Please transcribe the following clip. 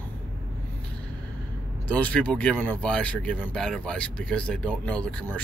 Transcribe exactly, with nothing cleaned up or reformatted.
Those people giving advice are giving bad advice because they don't know the commercial.